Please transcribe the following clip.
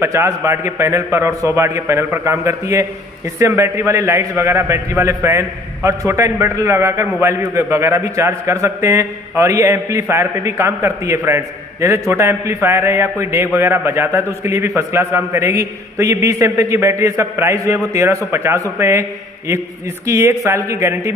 50 वाट के पैनल पर और 100 वाट के पैनल पर काम करती है। इससे हम बैटरी वाले लाइट्स वगैरह, बैटरी वाले फैन और छोटा इन्वर्टर लगाकर मोबाइल भी वगैरह भी चार्ज कर सकते हैं। और ये एम्पलीफायर पे भी काम करती है फ्रेंड्स। जैसे छोटा एम्पलीफायर है या कोई डेक वगैरह बजाता है तो उसके लिए भी फर्स्ट क्लास काम करेगी। तो ये 20 एम्पियर की बैटरी, इसका प्राइस जो है वो 1350 रुपये है। इसकी 1 साल की गारंटी।